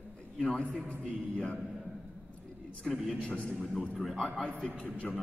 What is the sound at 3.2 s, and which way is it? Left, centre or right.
Speech, left.